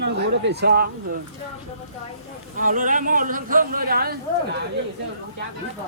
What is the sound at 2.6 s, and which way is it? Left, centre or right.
Speech, right.